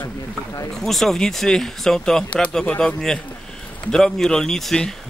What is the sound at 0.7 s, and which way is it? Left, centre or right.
Speech, centre.